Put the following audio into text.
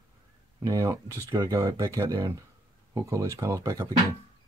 Now, just got to go back out there and hook all these panels back up again.